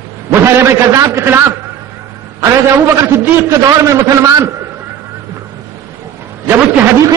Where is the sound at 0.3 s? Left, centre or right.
Right.